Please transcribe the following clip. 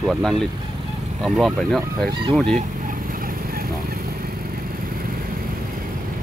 ສວນນັ່ງຫຼິ້ນ ອ້ອມລ້ອມໄປເນາະ ໃຜກໍຊິຮູ້ດີເນາະ.